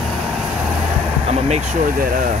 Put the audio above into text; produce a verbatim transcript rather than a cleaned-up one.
I'm gonna make sure that uh,